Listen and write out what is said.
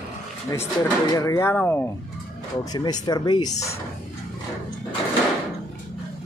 Mr. Koreano o si Mr. Beast.